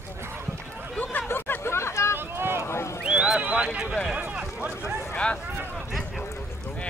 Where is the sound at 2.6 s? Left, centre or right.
Left.